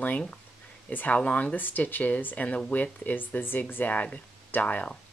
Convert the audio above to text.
Length is how long the stitch is, and the width is the zigzag dial.